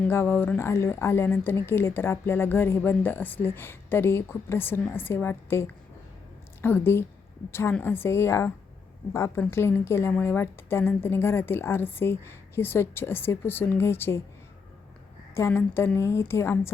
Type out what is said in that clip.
गावावरून आल्यानंतर केले तर आपल्याला घर हे बंद असले तरी खूप प्रसन्न असे वाटते. अगदी छान असे या आपण क्लिनिंग केल्यामुळे वाटते. त्यानंतर घरातील आरसे ही स्वच्छ असे पुसून घ्यायचे. त्यानंतरने इथे आमचा.